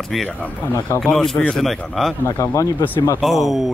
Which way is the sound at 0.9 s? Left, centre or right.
Left.